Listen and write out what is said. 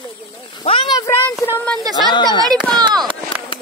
வாங்க ஃப்ரெண்ட்ஸ், நம்ம இந்த சரத்தை வெடிப்போம்.